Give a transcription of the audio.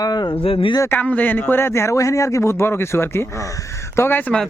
যে নিজের কাম যেখানি করে দিয়ে ওইখানে আর কি বহুত বড় কিছু আর কি। তো গাইস।